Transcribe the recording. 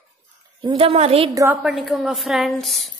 இந்த மாதிரி ட்ரா பண்ணிக்கோங்க ஃப்ரெண்ட்ஸ்.